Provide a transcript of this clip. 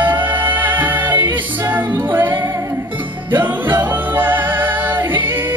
Somewhere, don't know what he.